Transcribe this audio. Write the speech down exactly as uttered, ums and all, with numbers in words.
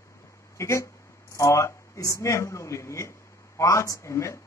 ठीक है। और इसमें हम लोग ले लिए पाँच एम एल।